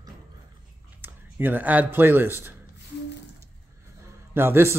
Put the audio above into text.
You're going to add playlist. Now this